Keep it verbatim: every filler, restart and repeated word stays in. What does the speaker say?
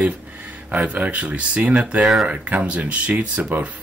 I've actually seen it there. It comes in sheets about.